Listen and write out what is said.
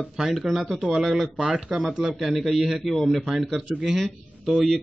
Find करना था, तो अलग अलग पार्ट का मतलब कहने का ये है कि वो हमने फाइंड कर चुके हैं। तो ये।